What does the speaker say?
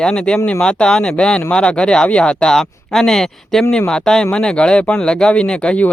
અને તેમની માતા અને બહેન મારા ઘરે આવ્યા હતા અને તેમની માતાએ મને ગળે પણ લગાવીને કહ્યું.